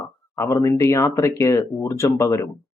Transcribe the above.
അവർ നിന്റെ യാത്രയ്ക്ക് ഊർജം പകരും.